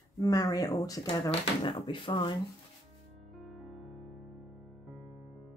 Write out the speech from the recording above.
Marry it all together. I think that'll be fine.